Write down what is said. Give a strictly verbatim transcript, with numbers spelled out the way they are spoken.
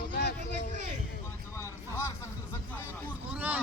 Марк, закрий куртку.